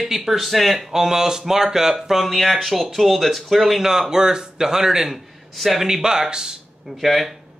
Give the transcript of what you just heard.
50% almost markup from the actual tool that's clearly not worth the 170 bucks, okay?